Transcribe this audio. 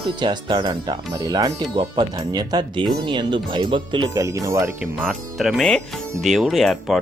చేస్తాడంట. మరి ఇలాంటి గొప్ప ధన్యత దేవుని యందు భయభక్తులు కలిగిన వారికి మాత్రమే దేవుడు ఏర్పాటు.